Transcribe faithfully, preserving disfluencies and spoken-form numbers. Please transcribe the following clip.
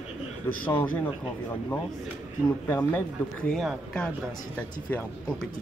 De changer notre environnement qui nous permette de créer un cadre incitatif et un compétitif.